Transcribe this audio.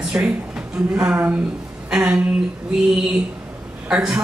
History. And we are telling.